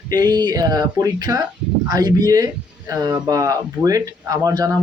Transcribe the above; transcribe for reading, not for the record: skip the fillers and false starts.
এই পরীক্ষা আইবিএ বা বুয়েট আমার জানা।